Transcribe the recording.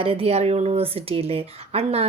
ഭാരതിയാർ യൂണിവേഴ്സിറ്റിയിൽ, അണ്ണാ.